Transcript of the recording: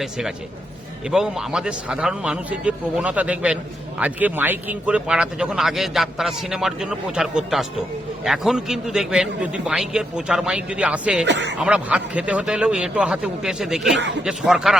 এসে গেছে। এবং আমাদের সাধারণ মানুষের যে প্রবণতা দেখবেন, আজকে মাইকিং করে পাড়াতে যখন আগে যাত্রা সিনেমার জন্য প্রচার করতে আসতো, এখন কিন্তু দেখবেন যদি মাইকের প্রচার মাইক যদি আসে, আমরা ভাত খেতে হতে হলেও এঁটো হাতে উঠে এসে দেখি যে সরকার।